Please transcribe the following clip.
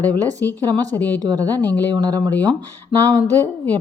சீக்கிரமாக சரியாயிட்டு வரதை நீங்களே உணர முடியும். நான் வந்து.